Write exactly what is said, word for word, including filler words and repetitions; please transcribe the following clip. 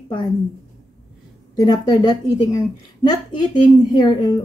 Pan. Then after that, eating and not eating here.